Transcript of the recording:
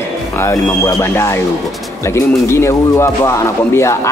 Hayo ni mambo ya bandari huko. Lakini mwingine huyu hapa anakwambia.